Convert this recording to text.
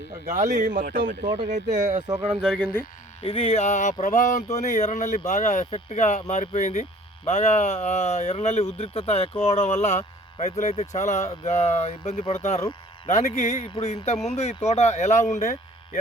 గాలి మొత్తం తోటకైతే సోకడం జరిగింది. ఇది ఆ ప్రభావంతో ఎర్రనల్లి బాగా ఎఫెక్ట్గా మారిపోయింది. బాగా ఎర్రనల్లి ఉద్రిక్తత ఎక్కువ అవడం వల్ల రైతులైతే చాలా ఇబ్బంది పడుతున్నారు. దానికి ఇప్పుడు ఇంతకుముందు ఈ తోట ఎలా ఉండే,